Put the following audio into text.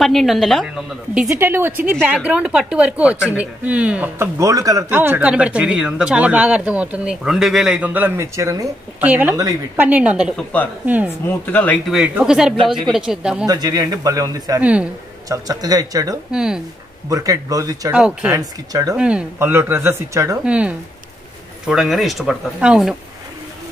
1200. 1200. Digital వచ్చింది, background పట్టు వరకు వచ్చింది. మొత్తం గోల్డ్ కలర్ తో ఇచ్చాడు. కనబడుతుంది, చాలా బాగా అర్థమవుతుంది. 2500 అమ్మి ఇచ్చారని కేవలం 1200. సూపర్ స్మూత్ గా లైట్ వెయిట్. ఒకసారి బ్లౌజ్ కూడా చూద్దాము. జరీ అండి, భలే ఉంది శారీ. చాలా చక్కగా ఇచ్చాడు. బుర్కెట్ బ్లౌజ్ ఇచ్చాడు, హ్యాండ్స్ కి ఇచ్చాడు, పళ్ళు ట్రెజర్స్ ఇచ్చాడు. చూడంగానే ఇష్టపడతారు. అవును.